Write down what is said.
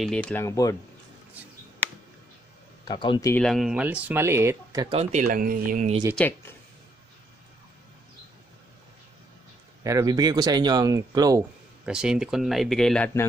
Maliliit lang ang board. Kakaunti lang, maliit, kakaunti lang yung i-check. Pero bibigay ko sa inyo ang clue kasi hindi ko na ibigay lahat ng